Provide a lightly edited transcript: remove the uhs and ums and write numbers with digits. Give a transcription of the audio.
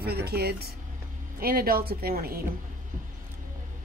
For the kids and adults if they want to eat them.